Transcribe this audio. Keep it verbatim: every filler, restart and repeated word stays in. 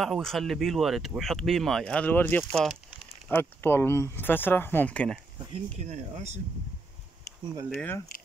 ويخلي بيه الورد ويحط بيه ماي، هذا الورد يبقى أطول فترة ممكنة. Og hende kender jeg også. Hun var lærer.